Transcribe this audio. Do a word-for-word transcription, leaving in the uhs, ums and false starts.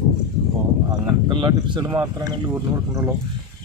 അപ്പോൾ അങ്ങനത്തെ ഉള്ള ടിപ്സുകൾ മാത്രമേ ലൂറിന് കൊടുക്കുന്നുള്ളൂ.